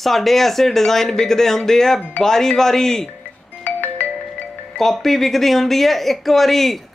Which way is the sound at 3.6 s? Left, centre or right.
Left.